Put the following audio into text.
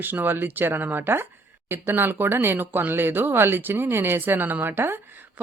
వాళ్ళు ఇచ్చారనమాట. విత్తనాలు కూడా నేను కొనలేదు, వాళ్ళు ఇచ్చి నేను వేసాను అనమాట.